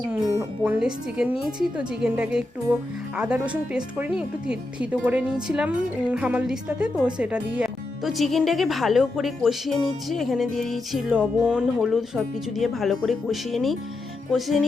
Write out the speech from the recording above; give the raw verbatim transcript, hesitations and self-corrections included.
Boneless chicken নিয়েছি। তো চিকেনটাকে একটু আদা রসুন পেস্ট করে নিয়ে একটু থিতো করে নিয়েছিলাম হামাল দিস্তাতে, তো সেটা দিয়ে তো চিকেনটাকে ভালো করে কষিয়ে নিচ্ছি। এখানে দিয়ে দিয়েছি লবণ, হলুদ সব কিছু দিয়ে ভালো করে কষিয়ে নিই। কষিয়ে নিয়ে।